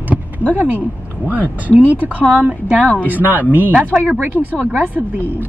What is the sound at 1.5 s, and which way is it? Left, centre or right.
Speech, right.